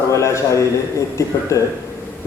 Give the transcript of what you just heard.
സർവകലാശാലയിൽ എത്തിപ്പെട്ട്.